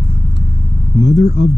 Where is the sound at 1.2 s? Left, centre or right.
Left.